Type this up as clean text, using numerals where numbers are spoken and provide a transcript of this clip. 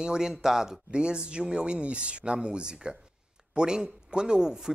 Orientado desde o meu início na música. Porém, quando eu fui